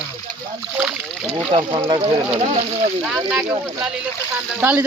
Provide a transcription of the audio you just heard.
বোতাম ঠান্ডা ছেড়ে।